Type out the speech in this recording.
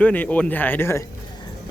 ด้วยนี่โอนจ่ายด้วย